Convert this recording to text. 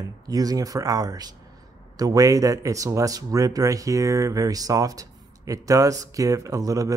Using it for hours. The way that it's less ribbed right here, very soft, it does give a little bit.